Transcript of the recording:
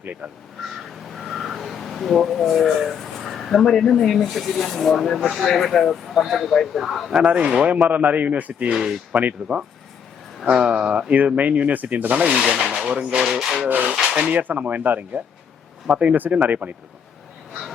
ஆகுது. ஸோ இந்த மாதிரி என்னென்ன யூனிவர்சிட்டிலாம் நீங்கள் வந்து இந்த ப்ரைவேட்டாக பண்ணுறதுக்கு வாய்ப்பு இருக்குது? நிறைய இங்கே ஓஎம்ஆர் நிறைய யூனிவர்சிட்டி பண்ணிகிட்டு இருக்கோம். இது மெயின் யூனிவர்சிட்டின்றதால இங்கே நம்ம இங்கே ஒரு 10 இயர்ஸாக நம்ம வெண்டார். இங்கே மற்ற யூனிவர்சிட்டி நிறைய பண்ணிகிட்டு இருக்கோம்.